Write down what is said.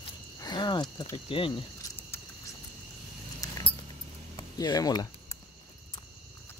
Ah, está pequeña. Llevémosla.